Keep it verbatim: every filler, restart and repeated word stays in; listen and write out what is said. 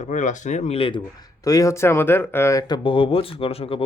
তারপরে লাস্টে নিয়ে মিলিয়ে দেবো। তো এই হচ্ছে আমাদের একটা বহুভুজ গণসংখ্যা।